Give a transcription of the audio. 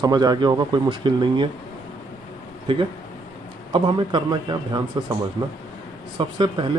समझ आ गया होगा, कोई मुश्किल नहीं है, ठीक है। अब हमें करना क्या, ध्यान से समझना। सबसे पहले।